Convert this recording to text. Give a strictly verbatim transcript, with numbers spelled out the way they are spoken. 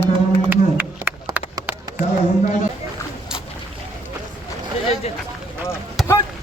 టోర్నమెంట్ను చాలా హుందాగా.